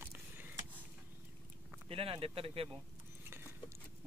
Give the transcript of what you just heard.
Pila na ang depth tabi, Kuya Bong?